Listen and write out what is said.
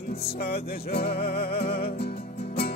Sadece.